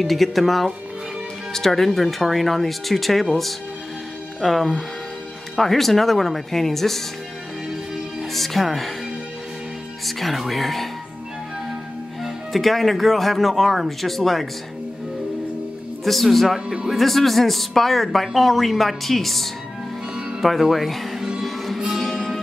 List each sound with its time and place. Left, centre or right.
0.0 s a woman's voice: centre
4.4 s a woman's voice: centre
8.2 s speech: centre
10.0 s a woman's voice: centre
12.2 s a woman's voice: centre
16.0 s a woman's voice: centre
16.5 s speech: centre
16.9 s a woman's voice: centre
20.6 s a woman's voice: centre
21.5 s music: centre